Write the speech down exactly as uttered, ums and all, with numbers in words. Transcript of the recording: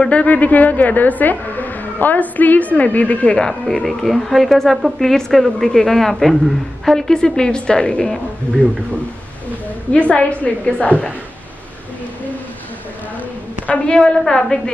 Shoulder भी दिखेगा gather से और स्लीव्स में भी दिखेगा आपको। ये देखिए हल्का सा आपको प्लीट्स का लुक दिखेगा यहाँ पे, हल्की सी प्लीट्स डाली गई हैं। ब्यूटीफुल। ये साइड स्लीव के साथ है। अब ये वाला फैब्रिक।